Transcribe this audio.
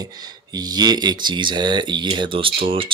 ये एक चीज़ है, ये है दोस्तों।